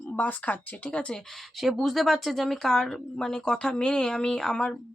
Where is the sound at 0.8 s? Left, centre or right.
Left.